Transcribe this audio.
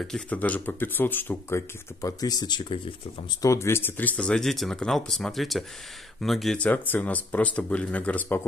Каких-то даже по 500 штук, каких-то по 1000, каких-то там 100, 200, 300. Зайдите на канал, посмотрите. Многие эти акции у нас просто были мега распаковки.